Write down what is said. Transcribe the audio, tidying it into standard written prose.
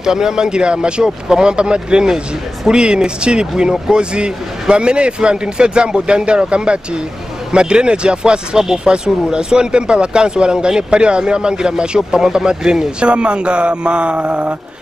Amene amangira mashopu pamwamba ma drainage, kuli ine sichili bwino, 'cause pamene ife vanthu ndife dzambo dandala kambati ma drainage afwasa sipabofasulula. So nipempha vakanso valangane pali amene amangira mashopu pamwamba ma drainage. Vamanga ma.